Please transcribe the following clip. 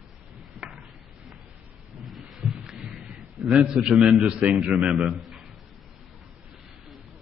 That's a tremendous thing to remember.